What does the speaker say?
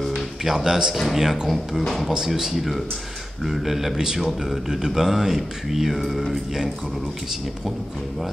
Pierre Das qui vient qu'on peut compenser aussi la blessure de Debin, et puis il y a Nkololo qui est signé pro, donc voilà.